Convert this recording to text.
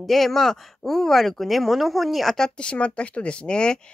で、まあ、運悪くね、モノホンに当たってしまった人ですね。